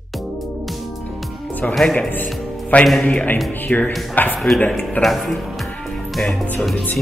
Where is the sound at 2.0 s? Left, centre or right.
Left.